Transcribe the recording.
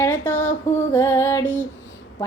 खेळतो फुगडी.